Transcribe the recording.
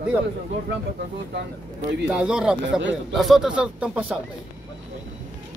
Dígame. Esas dos rampas están prohibidas. Las dos rampas están prohibidas. Las otras están pasables.